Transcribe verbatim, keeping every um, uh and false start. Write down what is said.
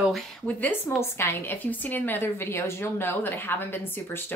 So with this Moleskine, if you've seen in my other videos, you'll know that I haven't been super stoked.